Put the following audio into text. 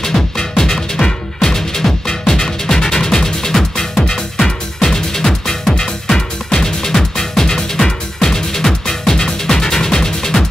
(no speech)